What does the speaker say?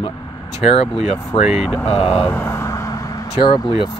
Terribly afraid of